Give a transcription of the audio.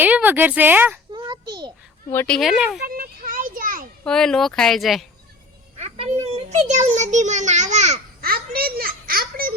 એવી મગર છે હે? મોટી. મોટી હે ને? આપણને ખાઈ જાય. ઓય, નો ખાઈ જાય. આપણને નથી જવું નદીમાં નાવા. આપણે.